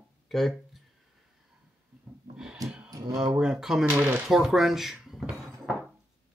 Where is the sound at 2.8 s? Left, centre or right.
Right.